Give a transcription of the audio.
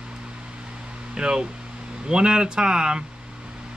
You know, one at a time.